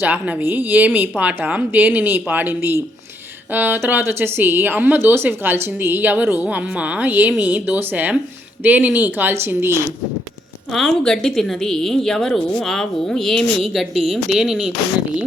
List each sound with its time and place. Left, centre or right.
0.0 s a woman's voice: right
10.7 s a woman's voice: centre